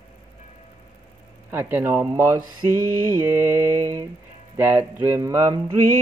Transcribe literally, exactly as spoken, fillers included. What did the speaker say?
I can almost see it, that dream I'm dreaming.